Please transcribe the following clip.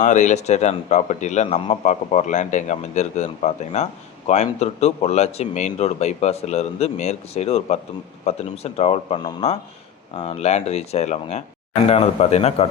Real estate and ப்ராப்பர்ட்டியில் நம்ம பார்க்க போகிற லேண்ட் எங்கே அமைஞ்சிருக்குதுன்னு பார்த்தீங்கன்னா, Coimbatore to Pollachi main road பைபாஸிலேருந்து மேற்கு சைடு ஒரு 10 நிமிஷம் ட்ராவல் பண்ணோம்னா லேண்ட் ரீச் ஆயிடலாமுங்க. லேண்டானது பார்த்தீங்கன்னா.